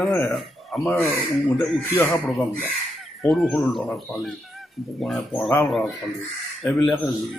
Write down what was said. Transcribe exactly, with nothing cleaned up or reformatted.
আমাৰ উঠি অহা প্ৰজন্ম, সৰু সৰু ল'ৰা ছোৱালী, পঢ়া ল'ৰা ছোৱালী, এইবিলাকে।